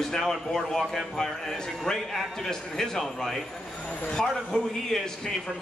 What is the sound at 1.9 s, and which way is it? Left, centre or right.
A man's voice, centre.